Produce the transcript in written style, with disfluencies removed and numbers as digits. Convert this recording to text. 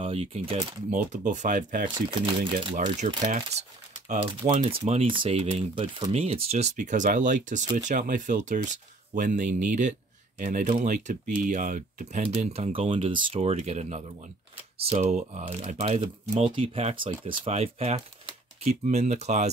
You can get multiple 5-packs. You can even get larger packs. One, it's money saving, but for me, it's just because I like to switch out my filters when they need it, and I don't like to be dependent on going to the store to get another one. So I buy the multi-packs like this 5-pack, keep them in the closet.